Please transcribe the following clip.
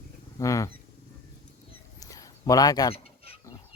บ่หลายก็